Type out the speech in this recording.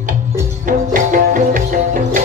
(no speech)